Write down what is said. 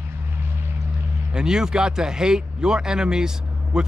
And you've got to hate your enemies with